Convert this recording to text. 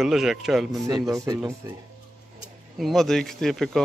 Kollox hekk ċal minnhom daw kollhom. Ma dik tipika.